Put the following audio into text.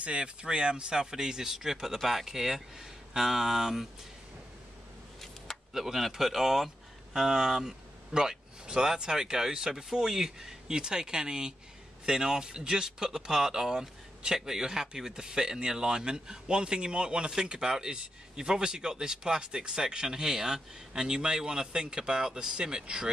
3M self-adhesive strip at the back here that we're going to put on. Right, so that's how it goes. So before you take anything off, just put the part on, check that you're happy with the fit and the alignment. One thing you might want to think about is you've obviously got this plastic section here, and you may want to think about the symmetry.